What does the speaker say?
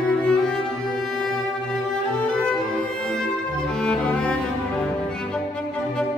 (no speech)